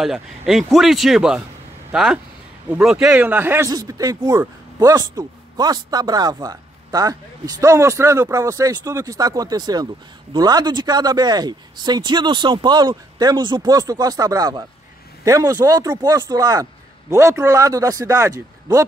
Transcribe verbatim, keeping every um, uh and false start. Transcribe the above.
Olha, em Curitiba, tá? O bloqueio na Regis Bittencourt, posto Costa Brava, tá? Estou mostrando para vocês tudo o que está acontecendo. Do lado de cada B R, sentido São Paulo, temos o posto Costa Brava. Temos outro posto lá, do outro lado da cidade, do outro